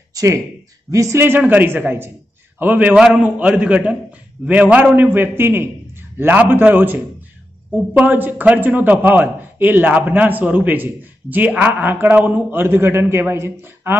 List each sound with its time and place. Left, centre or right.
0.1 s a sound: right
0.8 s a man's voice: right
1.1 s a man's voice: right
8.1 s a man's voice: right